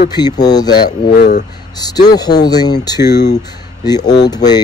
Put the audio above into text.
People that were still holding to the old way.